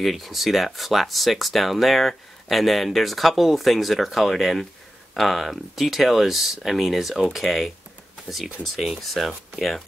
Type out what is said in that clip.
You can see that flat 6 down there, and then there's a couple things that are colored in. Detail is, I mean, is okay, as you can see, so yeah.